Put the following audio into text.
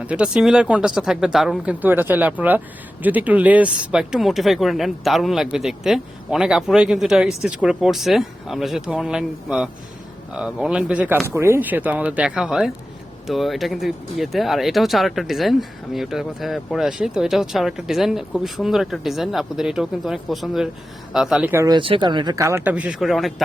তো এটা সিমিলার কন্ট্রাস্টটা থাকবে, দারুণ কিন্তু। এটা চাইলে আপনারা যদি একটু লেস বা একটু মোটিফাই করে নেন, দারুণ লাগবে দেখতে। অনেক আপুরাই কিন্তু এটা স্টিচ করে পড়ছে। আমরা যেহেতু অনলাইন পেজে কাজ করি, সেহেতু আমাদের দেখা হয়। তো এটা কিন্তু ইয়েতে। আর এটা হচ্ছে আরেকটা ডিজাইন, আমি ওটার কথায় পরে আসি। তো এটা হচ্ছে আরেকটা ডিজাইন, খুবই সুন্দর একটা ডিজাইন। আপুদের এটাও কিন্তু অনেক পছন্দের তালিকা রয়েছে, কারণ এটার কালারটা বিশেষ করে অনেক।